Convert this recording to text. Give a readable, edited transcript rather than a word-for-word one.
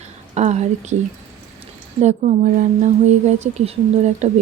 আর কি। দেখো আমার রান্না হয়ে গেছে, কি সুন্দর একটা।